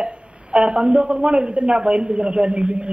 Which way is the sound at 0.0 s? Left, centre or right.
Right.